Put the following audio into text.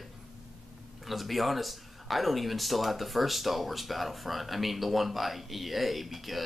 Let's be honest, I don't even still have the first Star Wars Battlefront. I mean, the one by EA, because